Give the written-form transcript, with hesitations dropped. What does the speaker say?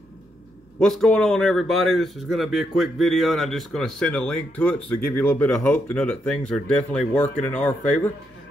What's going on, everybody? This is going to be a quick video, and I'm just going to send a link to it to give you a little bit of hope to know that things are definitely working in our favor.